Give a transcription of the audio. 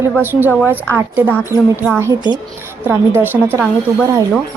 पासून जवळच 8 ते 10 किलोमीटर आहे ते. तर आम्ही दर्शनाच्या रांगेत उभं राहिलो.